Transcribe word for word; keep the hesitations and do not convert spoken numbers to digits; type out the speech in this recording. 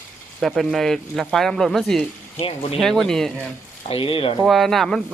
แบบเป็นในฝายน้ำล้นมันสิ แห้งกว่านี้ แห้งกว่านี้ แม่น ไปเลยเหรอ เพราะว่าน้ำมัน